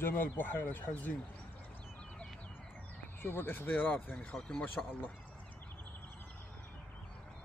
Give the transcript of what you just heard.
جمال البحيرة شحال زين. شوفوا الاخضرار ثاني خاوتي ما شاء الله.